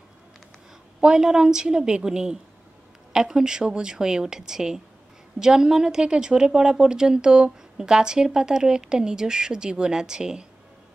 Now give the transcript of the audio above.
পয়লা রং ছিল বেগুনি, এখন সবুজ হয়ে উঠেছে। জন্মানো থেকে ঝরে পড়া পর্যন্ত গাছের পাতারও একটা নিজস্ব জীবন আছে।